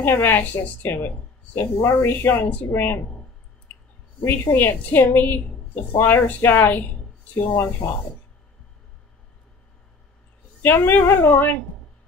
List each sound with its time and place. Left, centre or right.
0.0 s a woman's voice: left
4.2 s a woman's voice: left
10.6 s a woman's voice: left